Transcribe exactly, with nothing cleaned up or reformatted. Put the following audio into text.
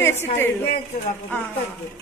വെച്ചിട്ടേ ഉള്ളൂ. ആ.